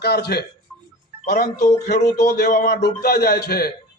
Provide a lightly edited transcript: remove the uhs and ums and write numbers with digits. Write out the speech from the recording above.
સરકાર છે, પરંતુ ખેડૂતો દેવામાં ડૂબતા જાય છે.